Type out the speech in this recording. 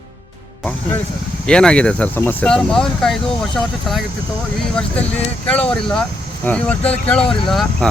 ಹೇಳಿ ಸರ್. ಏನಾಗಿದೆ ಸರ್ ಸಮಸ್ಯೆ? ಸರ್, ಮಾವಿನಕಾಯಿದು ವರ್ಷ ವರ್ಷ ಚೆನ್ನಾಗಿರ್ತಿತ್ತು. ಈ ವರ್ಷದಲ್ಲಿ ಕೇಳೋವರಿಲ್ಲ, ಈ ವರ್ಷದಲ್ಲಿ ಕೇಳೋವರಿಲ್ಲ.